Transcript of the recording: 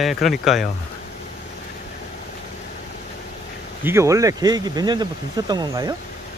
네, 그러니까요. 이게 원래 계획이 몇 년 전부터 있었던 건가요?